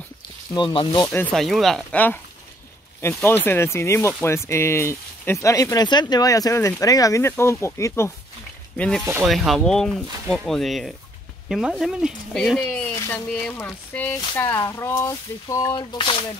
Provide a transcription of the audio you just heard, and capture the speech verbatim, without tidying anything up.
Nos mandó esa ayuda acá. Entonces decidimos pues eh, estar ahí presente, vaya a hacer la entrega. Viene todo un poquito. Viene un poco de jabón, un poco de... ¿Qué más, Emily? Viene también maseca, arroz, frijol, un poco de